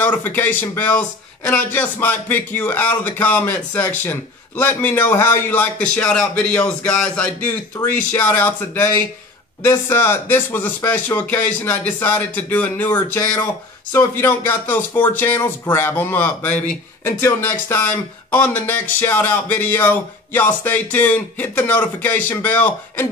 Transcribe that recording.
Notification bells, and I just might pick you out of the comment section. Let me know how you like the shout out videos, guys. I do 3 shout outs a day. This was a special occasion. I decided to do a newer channel. So if you don't got those 4 channels, grab them up, baby. Until next time on the next shout out video, y'all stay tuned, hit the notification bell, and